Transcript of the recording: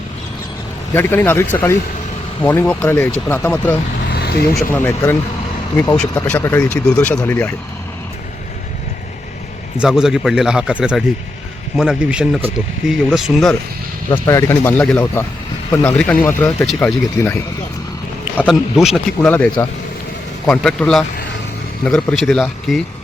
या ठिकाणी नागरिक सकाळी मॉर्निंग वॉक करायला यायचे, पण आता मात्र ते येऊ शकणार नाहीत, कारण तुम्ही पाहू शकता कशा प्रकारे याची दुर्दशा झालेली आहे. जागोजागी पडलेला हा कचऱ्याचा ढीग मन अगदी विषण्ण करतो की एवढं सुंदर रस्ता या ठिकाणी बांधला गेला होता, पण नागरिकांनी मात्र त्याची काळजी घेतली नाही. आता दोष नक्की कुणाला द्यायचा? कॉन्ट्रॅक्टरला, नगर परिषदेला की?